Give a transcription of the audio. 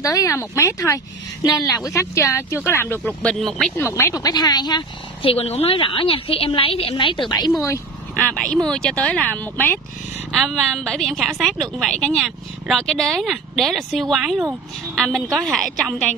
Tới 1 mét thôi, nên là quý khách chưa có làm được lục bình 1 mét, 1 mét, 1 mét 2 ha. Thì Quỳnh cũng nói rõ nha, khi em lấy thì em lấy từ 70 cho tới là 1 mét. Và bởi vì em khảo sát được vậy cả nhà. Rồi cái đế nè, đế là siêu quái luôn. Mình có thể trồng.